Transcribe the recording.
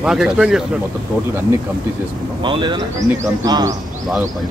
మాకు ఎక్స్ప్లెయిన్ చేస్తున్నాడు. మొత్తం టోటల్గా అన్ని కమిటీస్ చేసుకున్నాం. అన్ని కమిటీలు బాగా పనిచేస్తున్నాయి.